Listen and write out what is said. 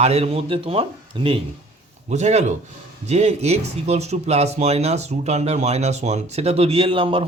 আর এর মধ্যে তোমার নেই। বোঝা গেল যে x equals to plus minus root under -1, সেটা তো রিয়েল নাম্বার।